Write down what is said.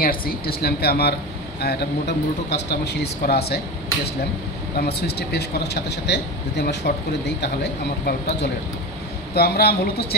আসছি। টেস্ট ল্যাম্পে আমার এটা মূলত কাজটা আমার সিরিজ করা আছে টেস্ট ল্যাম্প। তো আমরা সুইচটি প্রেস করার সাথে সাথে যদি আমরা শর্ট করে দিই তাহলে আমার বাল্বটা জ্বলে উঠবে। তো আমরা মূলত।